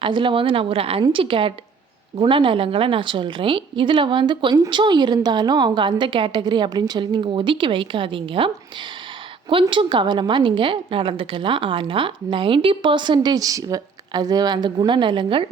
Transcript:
அதில் வந்து நான் ஒரு 5 குணநலங்களை நான் சொல்கிறேன். இதில் வந்து கொஞ்சம் இருந்தாலும் அவங்க அந்த கேட்டகரி அப்படின்னு சொல்லி நீங்கள் ஒதுக்கி வைக்காதீங்க. கொஞ்சம் கவனமாக நீங்கள் நடந்துக்கலாம். ஆனால் 90% அது அந்த குணநலங்கள்.